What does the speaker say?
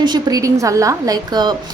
Relationship readings ಅಲ್ಲ, like.